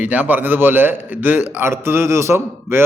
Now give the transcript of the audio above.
ഞാൻ പറഞ്ഞതുപോലെ ഇത് അടുത്ത ദിവസം വേറെ.